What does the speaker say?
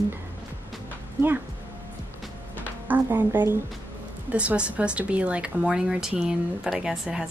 Yeah, all done, buddy. This was supposed to be like a morning routine, but I guess it has